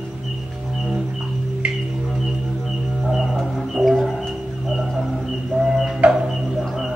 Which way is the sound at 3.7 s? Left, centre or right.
Centre.